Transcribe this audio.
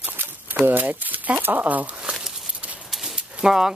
Good. Uh-oh. Wrong.